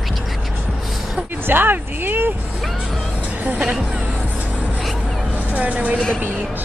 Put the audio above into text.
Good job, Dee. We're on our way to the beach.